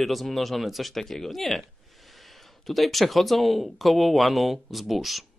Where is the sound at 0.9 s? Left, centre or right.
Centre.